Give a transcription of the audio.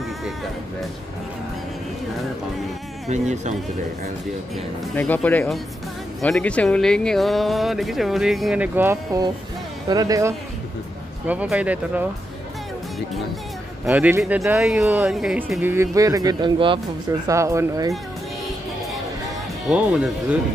It's my new song today. I'll Be Okay. Nagwapo day oh. Oh, di siya mulingi oh. Di siya mulingi nagwapo. Tara day oh. Gwapo kayo day tara oh. Di man. Oh, dili na dayon kay si Bibi Boy ra gid ang gwapo sa saon oy. Wow, that's good.